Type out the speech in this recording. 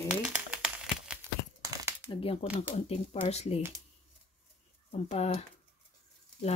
Okay. Lagyan ko ng kaunting parsley. Pampa.